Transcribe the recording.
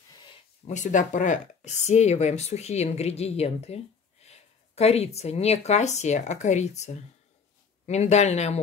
Мы сюда просеиваем сухие ингредиенты. Корица, не кассия, а корица. Миндальное